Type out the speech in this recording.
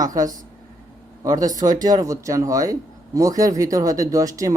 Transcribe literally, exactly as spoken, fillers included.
মাখরাজ অর্থাৎ ছয়টি হরফ উচ্চারণ হয়। মুখের ভিতর হতে দশটি।